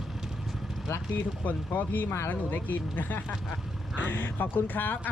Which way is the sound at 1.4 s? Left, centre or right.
Left.